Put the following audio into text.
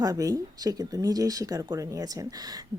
ভাবেই সে কিন্তু নিজেই স্বীকার করে নিয়েছেন।